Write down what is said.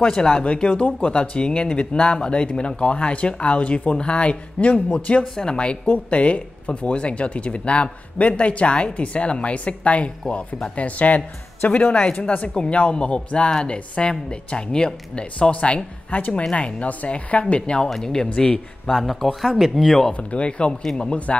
Quay trở lại với kênh YouTube của tạp chí Nghe Việt Nam, ở đây thì mình đang có hai chiếc ROG Phone 2, nhưng một chiếc sẽ là máy quốc tế phân phối dành cho thị trường Việt Nam. Bên tay trái thì sẽ là máy xách tay của phiên bản Tencent. Trong video này chúng ta sẽ cùng nhau mở hộp ra để xem, để trải nghiệm, để so sánh hai chiếc máy này nó sẽ khác biệt nhau ở những điểm gì và nó có khác biệt nhiều ở phần cứng hay không khi mà mức giá.